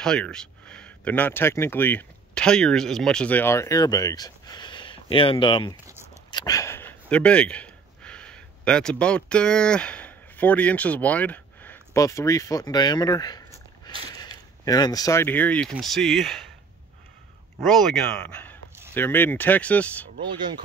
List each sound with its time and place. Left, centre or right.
0.0 s speech: centre
17.6 s speech: centre
20.2 s speech: centre